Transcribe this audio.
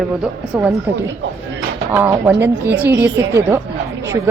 ಹೇಳ್ಬೋದು. ಸೊ 130, ಒಂದೊಂದು ಕೆಜಿ ಹಿಡಿಯುತ್ತಿತ್ತು ಇದು ಶುಗರ್.